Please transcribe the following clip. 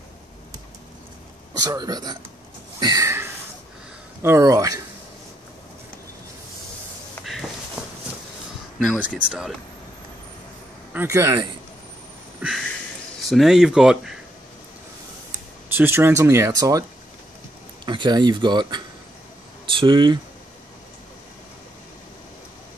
Sorry about that. Alright. Now let's get started. Okay. So now you've got two strands on the outside. Okay, you've got two.